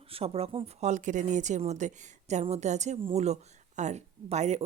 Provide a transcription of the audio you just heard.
সব রকম ফল কেটে নিয়েছি এর মধ্যে, যার মধ্যে আছে মূলো। আর বাইরে।